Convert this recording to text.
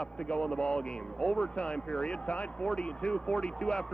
To go in the ball game. Overtime period, tied 42-42 after.